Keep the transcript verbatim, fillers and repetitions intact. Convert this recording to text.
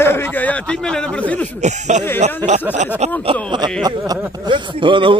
Jebi ga, ja ti mene na brzinu. E, ja nisam se skontao, ej. Ono.